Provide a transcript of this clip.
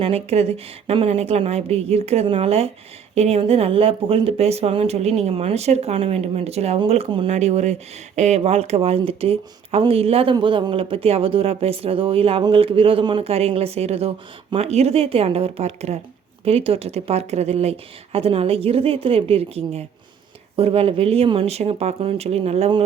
நினைக்கிறது நம்ம நினைக்கலாம், நான் இப்படி இருக்கிறதுனால என்னை வந்து நல்லா புகழ்ந்து பேசுவாங்கன்னு சொல்லி நீங்கள் மனுஷர் காண வேண்டும் என்று சொல்லி அவங்களுக்கு முன்னாடி ஒரு வாழ்க்கை வாழ்ந்துட்டு அவங்க இல்லாத போது அவங்கள பற்றி அவதூறாக பேசுகிறதோ இல்லை அவங்களுக்கு விரோதமான காரியங்களை செய்கிறதோ, இருதயத்தை ஆண்டவர் பார்க்கிறார், வெளித்தோற்றத்தை பார்க்கிறதில்லை. அதனால் இருதயத்தில் எப்படி இருக்கீங்க? ஒருவேளை வெளியே மனுஷங்க பார்க்கணுன்னு சொல்லி நல்லவங்க.